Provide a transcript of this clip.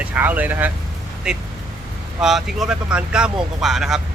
เช้าเลยนะฮะ ติด ทิ้งรถไปประมาณ9โมงกว่าๆนะครับ